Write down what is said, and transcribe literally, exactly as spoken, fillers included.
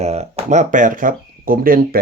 มา แปด ครับกลมเด่น